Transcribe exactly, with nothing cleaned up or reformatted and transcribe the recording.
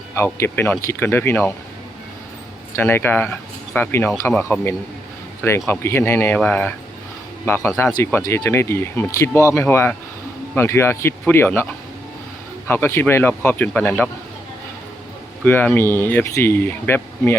เอาเก็บไปนอนคิดกันเด้อพี่น้อง จังไดก็ฝากพี่น้องเข้ามาคอมเมนต์แสดงความคิดเห็นให้แน่ว่า บ่าวคอนซ่านสิควรจะเฮ็ดจังได๋ดีมันคิดบ่ออกไหมเพราะว่า บางเทื่อคิดผู้เดียวเนาะ เฮาก็คิดบ่ได้รอบคอบจนปานนั้นดอก เพื่อมี เอฟ ซี แบบมี